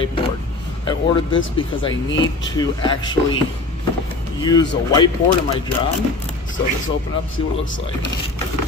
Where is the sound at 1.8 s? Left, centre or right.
Centre.